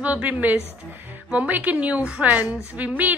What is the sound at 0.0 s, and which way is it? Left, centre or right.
A woman's voice, right.